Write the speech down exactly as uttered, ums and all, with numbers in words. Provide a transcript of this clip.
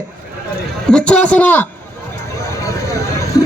విచ్చేసిన.